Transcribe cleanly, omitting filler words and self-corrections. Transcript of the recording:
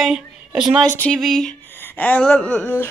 It's a nice TV, and